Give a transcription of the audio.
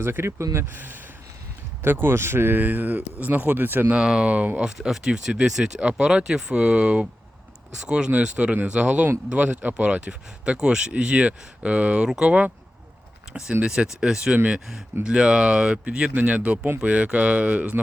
Закріплене. Також знаходиться на автівці 10 апаратів з кожної сторони. Загалом 20 апаратів. Також є рукава 77 для під'єднання до помпи, яка знаходиться.